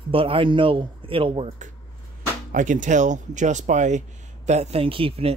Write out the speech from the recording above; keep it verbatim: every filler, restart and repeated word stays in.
But I know it'll work. I can tell just by that thing keeping it.